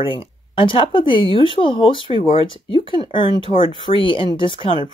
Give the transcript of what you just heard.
On top of the usual host rewards, you can earn toward free and discounted